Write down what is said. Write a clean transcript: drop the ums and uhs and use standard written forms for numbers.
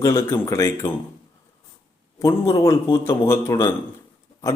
உங்களுக்கும் கிடைக்கும். புன்முறுவல் பூத்த முகத்துடன்.